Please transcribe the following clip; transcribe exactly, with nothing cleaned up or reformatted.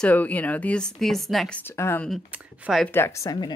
So, you know, these, these next um, five decks I'm gonna